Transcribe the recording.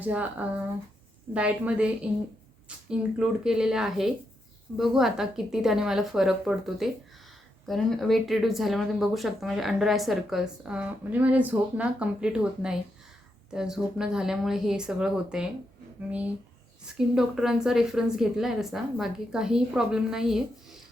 माझ्या डाएटमध्ये इन्क्लूड केलेलं आहे. बघू आता किती त्याने मला फरक पडतो ते, कारण वेट रिड्यूस झाल्यामुळे तुम्ही बघू शकता माझे under eye circles, म्हणजे माझ्या झोप ना कंप्लीट होत नाही. त्या झोप न झाल्यामुळे हे सगळं होते. मी स्किन डॉक्टरांचा रेफरन्स घेतला आहे तसा, बाकी काहीही प्रॉब्लेम नाही आहे.